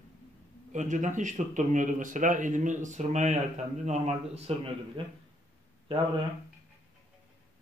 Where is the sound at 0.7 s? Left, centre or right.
Right.